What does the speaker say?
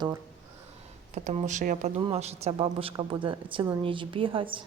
Тому що я подумала, що ця бабушка буде цілу ніч бігати.